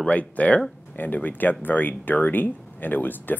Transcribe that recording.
Right there, and it would get very dirty, and it was difficult.